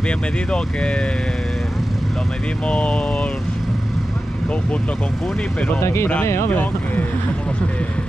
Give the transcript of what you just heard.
Bien medido, que lo medimos junto con Cuni, pero Fran aquí también, y yo, que somos los que